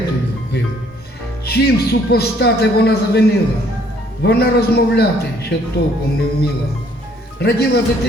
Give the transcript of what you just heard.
Вбив. Чим, супостате, вона завинила? Вона розмовляти ще толком не вміла. Раділа дитина.